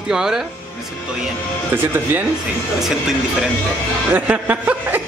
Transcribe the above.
Última hora. Me siento bien. ¿Te sientes bien? Sí, me siento indiferente.